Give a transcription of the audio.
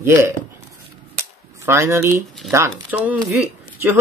耶，Finally done，终于。最后。